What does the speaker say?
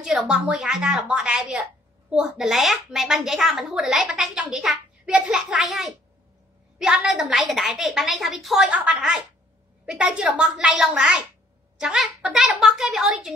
ជារបស់មួយគេហៅថារបស់ដែលវាហួសដលេមិនបាននិយាយថាមិនហួសដលេប៉ុន្តែខ្ញុំចង់និយាយថាវាធ្លាក់ថ្លៃហើយវាអត់នៅតម្លៃដដែលទេបានន័យថាវាថយអស់បាត់ហើយវាទៅជារបស់ឡៃឡុងដែរអញ្ចឹងណាប៉ុន្តែរបស់គេវា original។